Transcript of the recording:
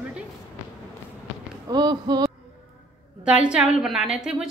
ओहो, दाल चावल बनाने थे मुझे।